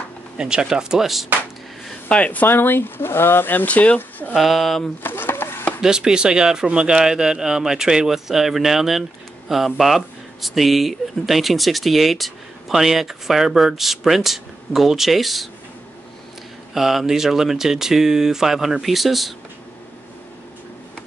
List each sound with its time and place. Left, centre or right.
0.4 s speech: centre
2.0 s speech: left
2.4 s speech: left
3.6 s speech: left
4.4 s speech: centre
5.0 s a sound: left
5.8 s speech: centre
16.7 s speech: centre